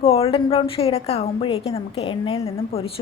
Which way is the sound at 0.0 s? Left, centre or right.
Left.